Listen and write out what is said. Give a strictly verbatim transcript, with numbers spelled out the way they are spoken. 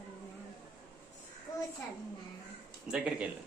కూర్చున్నా. దగ్గరికి వెళ్ళు.